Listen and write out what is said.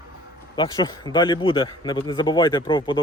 Так що далі буде. Не забувайте про вподобайку.